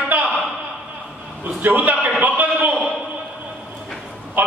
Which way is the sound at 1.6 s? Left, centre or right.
Right.